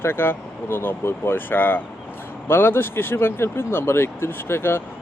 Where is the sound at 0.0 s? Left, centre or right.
Left.